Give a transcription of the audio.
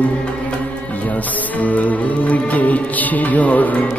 Yaslı geçiyor.